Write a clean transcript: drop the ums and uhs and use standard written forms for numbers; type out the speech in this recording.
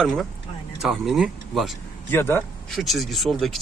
Mı? Aynen. Tahmini var. Ya da şu çizgi soldaki.